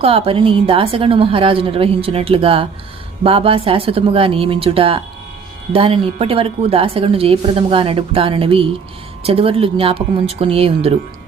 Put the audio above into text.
ఆ పనిని దాసగణు మహారాజు నిర్వహించినట్లుగా బాబా శాశ్వతముగా నియమించుట, దానిని ఇప్పటి వరకు దాసగణు జయప్రదముగా నడుపుటాననివి చదువరులు జ్ఞాపకముంచుకునియే ఉందురు.